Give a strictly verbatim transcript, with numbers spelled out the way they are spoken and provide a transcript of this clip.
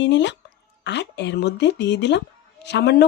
নিলাম আর এর মধ্যে দিয়ে দিলাম সামান্য।